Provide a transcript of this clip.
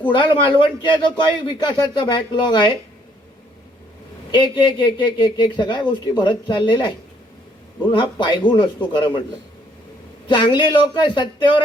कुडाळ मालवणच्या जो काही विकासाचा बॅकलॉग आहे, एक एक एक एक एक एक सगळ्या गोष्टी भरत चाललेल्या आहे. म्हणून हा पायगुण असतो खरं म्हटलं. चांगले लोक सत्तेवर.